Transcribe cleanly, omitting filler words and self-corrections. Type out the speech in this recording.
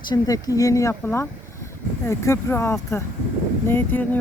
İçindeki yeni yapılan köprü altı. Ne deniyor?